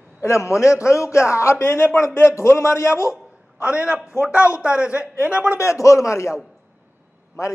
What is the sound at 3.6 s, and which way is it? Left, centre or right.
Speech, right.